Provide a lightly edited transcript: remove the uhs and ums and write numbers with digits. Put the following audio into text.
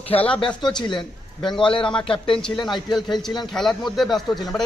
খেলা ব্যস্ত ছিলেন, বেঙ্গলের আমার ক্যাপ্টেন ছিলেন, আইপিএল খেলছিলেন, খেলার মধ্যে ব্যস্ত ছিলেন, বাট।